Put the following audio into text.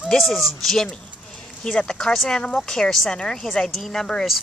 This is Jimmy. He's at the Carson Animal Care Center. His ID number is